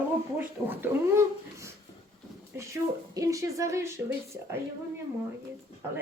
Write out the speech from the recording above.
Поштовх тому, що інші залишилися, а його немає. Але